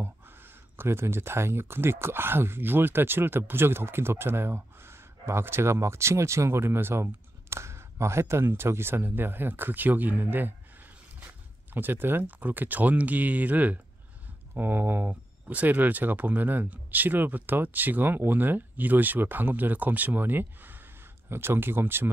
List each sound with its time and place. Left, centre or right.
0.0 s speech: right